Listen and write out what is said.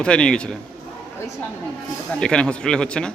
কোথায় নিয়ে গেছিলেন? ওই সামনে দোকানে। এখানে হসপিটালে হচ্ছে না?